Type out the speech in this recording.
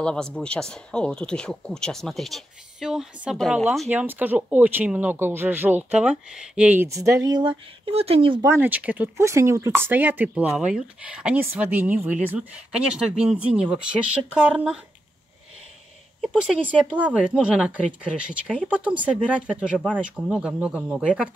Вас будет сейчас. О, тут их куча, смотрите. Все собрала. Удалять. Я вам скажу, очень много уже желтого. Яиц давила. И вот они в баночке тут. Пусть они вот тут стоят и плавают. Они с воды не вылезут. Конечно, в бензине вообще шикарно. И пусть они себе плавают. Можно накрыть крышечкой. И потом собирать в эту же баночку много-много-много. Я как-то